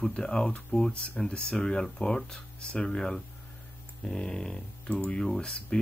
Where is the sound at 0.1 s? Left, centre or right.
Centre.